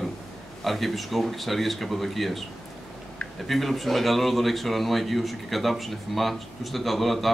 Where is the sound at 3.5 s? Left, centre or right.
Centre.